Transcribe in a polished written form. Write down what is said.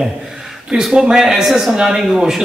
तो इसको मैं ऐसे समझाने की कोशिश।